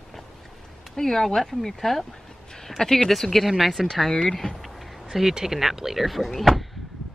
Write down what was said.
Oh, you're all wet from your cup? I figured this would get him nice and tired, so he'd take a nap later for me.